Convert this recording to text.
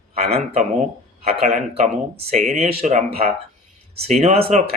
అనంతము అకళంకము శయనేషు Rambha. Srinivasarao.